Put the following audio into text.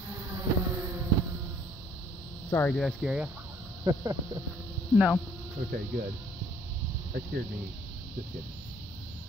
Sorry, did I scare you? No. Okay, good. That scared me. Just kidding.